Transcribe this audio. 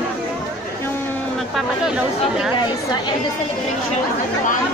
Yung nagpapailaw sila. Guys, so end the celebration.